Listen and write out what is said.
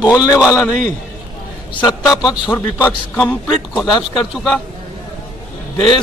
बोलने वाला नहीं, सत्ता पक्ष और विपक्ष कंप्लीट कोलैप्स कर चुका। देश।